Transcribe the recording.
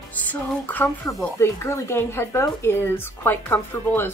So comfortable. The Girly Gang head bow is quite comfortable as